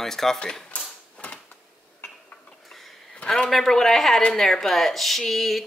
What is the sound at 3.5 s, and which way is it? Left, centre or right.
Speech, centre.